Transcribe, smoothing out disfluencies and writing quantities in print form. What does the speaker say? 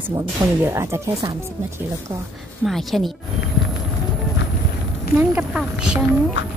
สมมติคนเยอะๆอาจจะแค่ 30 นาทีแล้วก็มาแค่นี้ นั่นกระเป๋าฉัน